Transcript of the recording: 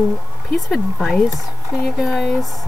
Piece of advice for you guys.